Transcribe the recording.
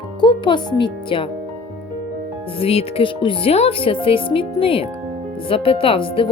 Купа сміття. Звідки ж узявся цей смітник? Запитав здивовано.